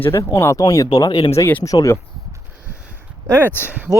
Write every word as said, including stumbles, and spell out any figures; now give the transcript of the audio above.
De on altı on yedi dolar elimize geçmiş oluyor. Evet.